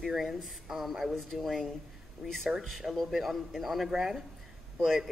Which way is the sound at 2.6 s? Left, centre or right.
Centre.